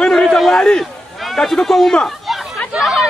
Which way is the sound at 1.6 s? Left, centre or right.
Centre.